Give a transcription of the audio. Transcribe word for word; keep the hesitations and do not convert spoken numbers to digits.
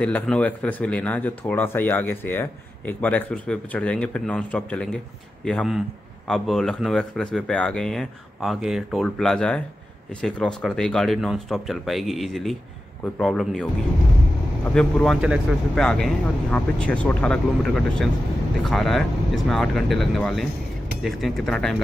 Lucknow express way लेना है जो थोड़ा सा ही आगे से है। एक बार एक्सप्रेस वे पे चढ़ जाएंगे फिर नॉन स्टॉप चलेंगे। ये हम अब लखनऊ एक्सप्रेस वे पे आ गए हैं। आगे टोल प्लाजा है, इसे क्रॉस करते ही गाड़ी नॉन स्टॉप चल पाएगी ईजिली, कोई प्रॉब्लम नहीं होगी। अभी हम पूर्वांचल एक्सप्रेस वे पे आ गए हैं और यहाँ पे छः सौ अठारह किलोमीटर का डिस्टेंस दिखा रहा है, जिसमें आठ घंटे लगने वाले हैं। देखते हैं कितना टाइम।